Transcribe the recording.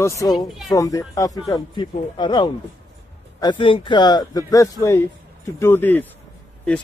Also from the African people around. I think the best way to do this is